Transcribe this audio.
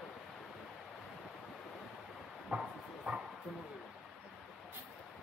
Це можливо.